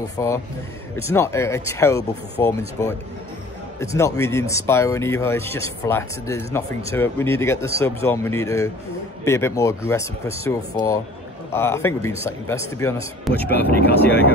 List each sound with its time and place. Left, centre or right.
0.2 s speech: centre